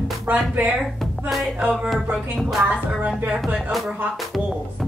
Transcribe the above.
Run barefoot over broken glass or run barefoot over hot coals?